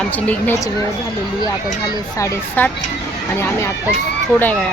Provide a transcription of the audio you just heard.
आमची निघण्याची वेळ झालेली आहे. आता झाले 7:30 आणि आम्ही आता थोड्या वेळा.